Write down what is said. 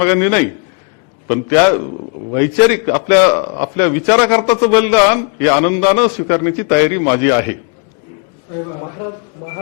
गांधी नाही, पण त्या वैचारिक आपल्या आपल्या विचाराकरताचं बलिदान हे आनंदानं स्वीकारण्याची तयारी माझी आहे. महाराज.